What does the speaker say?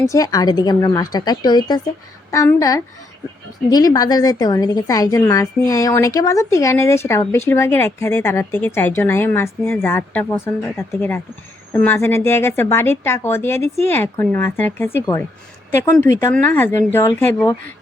আর এদিকে আমরা মাছটা কাটতে দিতেছে। তা আমরা ডেলি বাজার যাইতে হয় না, এদিকে চারজন মাছ নিয়ে আয়, অনেকে বাজার থেকে এনে দেয়, সেটা আবার বেশিরভাগই রাখা দেয়, তার থেকে চারজন আয় মাছ নিয়ে, যারটা পছন্দ হয় তার থেকে রাখে। তো মাছ এনে দেওয়া গেছে, বাড়ির টাকাও দিয়ে দিছি, এখন মাছ রাখাছি ঘরে। তো এখন ধুইতাম না, হাজব্যান্ড জল খাইবো।